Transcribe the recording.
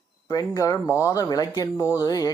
பெண்கள் மாத விலக்கின் போது.